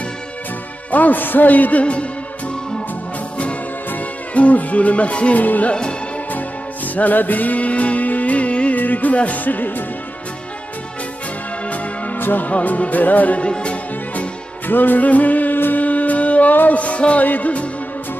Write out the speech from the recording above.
Alsaydın bu zülmətinlə sənə bir günəşli cahan verərdim. Könlümü alsaydın.